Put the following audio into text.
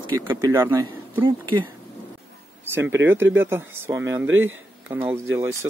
Капиллярной трубки. Всем привет, ребята, с вами Андрей, канал Сделай все.